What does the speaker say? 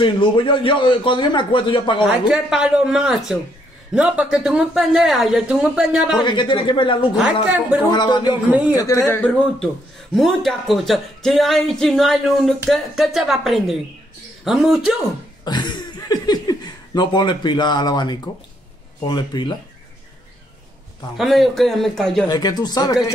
Sin luz. Cuando yo me acuesto, yo apago la luz. Ay, qué palomazo. No, porque tú me prende aire, tú me prendes abanico. Porque ¿qué tiene que ver la luz con Ay, qué bruto, el abanico? Dios mío, qué bruto. Muchas cosas. Si no hay luz, ¿qué se va a prender? ¿A mucho? No ponle pila al abanico. Ponle pila. A mí yo que me cayó. Es que tú sabes que...